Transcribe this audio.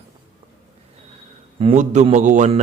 ಮುದ್ದು ಮಗುವನ್ನ.